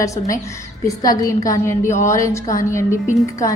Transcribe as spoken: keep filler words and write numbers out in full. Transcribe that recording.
Colours ఉన్నాయి. పిస్తా green కానివ్వండి, orange కానివ్వండి, పింక్.